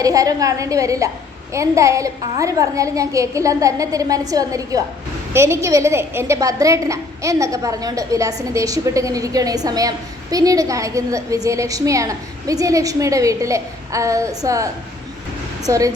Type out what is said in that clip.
പരിഹാരം കാണേണ്ടി വരില്ല. എന്തായാലും ആര് പറഞ്ഞാലും ഞാൻ കേൾക്കില്ലെന്ന് തന്നെ തീരുമാനിച്ച് വന്നിരിക്കുക. എനിക്ക് വലുതേ എന്റെ ഭദ്രേട്ടനാ എന്നൊക്കെ പറഞ്ഞുകൊണ്ട് വിലാസിന് ദേഷ്യപ്പെട്ട് ഇങ്ങനെ ഇരിക്കുകയാണ് ഈ സമയം. പിന്നീട് കാണിക്കുന്നത് വിജയലക്ഷ്മിയാണ്. വിജയലക്ഷ്മിയുടെ വീട്ടിലെ സോറി.